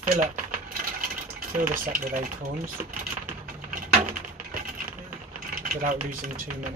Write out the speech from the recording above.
Fill this up with acorns without losing too many.